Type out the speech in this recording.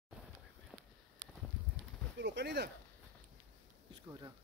उसको रोका नहीं था? उसको हटा।